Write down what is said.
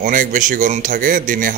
অনেক বেশি গরম থাকে, দিনে।